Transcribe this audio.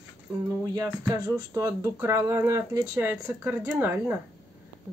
Ну, я скажу, что от Дукрала она отличается кардинально.